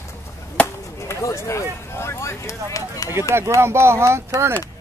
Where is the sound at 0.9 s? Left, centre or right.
Left.